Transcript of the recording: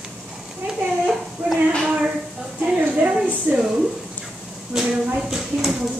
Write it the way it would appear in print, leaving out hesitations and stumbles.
Hey, babe, we're going to have our dinner very soon. We're going to light the candles.